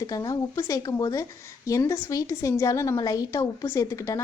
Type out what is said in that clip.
உப்பு சேர்க்கும்போது எந்த ஸ்வீட்டு செஞ்சாலும் நம்ம லைட்டாக உப்பு சேர்த்துக்கிட்டோன்னா.